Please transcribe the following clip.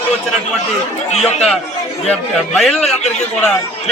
వచ్చినటువంటి ఈ యొక్క మహిళలందరికీ కూడా.